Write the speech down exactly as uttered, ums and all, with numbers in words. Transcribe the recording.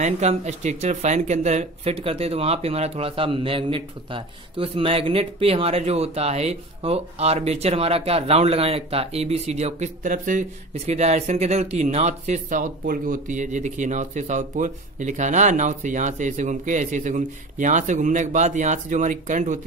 Fan का हम structure fan के अंदर फिट करते हैं तो वहाँ पे हमारा थोड़ा सा मैग्नेट होता है, तो उस मैग्नेट पे हमारा जो होता है वो आर्मेचर हमारा क्या राउंड लगाने लगता है, A B C D. और किस तरफ से इसकी डायरेक्शन किधर होती है, नॉर्थ से साउथ पोल की होती है। ये देखिए नॉर्थ से साउथ पोल ये लिखा है ना, नॉर्थ से यहाँ से ऐसे घूम के ऐसे ऐसे घूम, यहाँ से घूमने के बाद यहाँ से जो हमारी करंट होती है।